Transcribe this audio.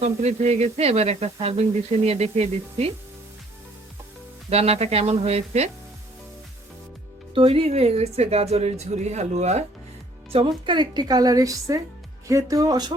Complete হয়ে গেছে। এবার একটা সার্ভিং ডিশে নিয়ে দেখিয়ে দিচ্ছি রান্নাটা কেমন হয়েছে। তৈরি হয়ে গেছে গাজরের ঝুরি হালুয়া। চমৎকার একটি কালার এসছে, খেতেও অসম্ভব।